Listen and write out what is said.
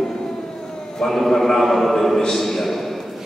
Quando parlavano del Messia.